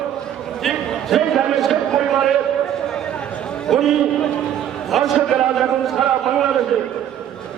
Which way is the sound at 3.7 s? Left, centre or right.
Centre.